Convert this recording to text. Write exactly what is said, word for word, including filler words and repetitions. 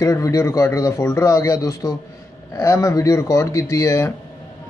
ویڈیو ریکارڈر دا فولڈر آ گیا۔ دوستو، ایہہ میں ویڈیو ریکارڈ کیتی ہے۔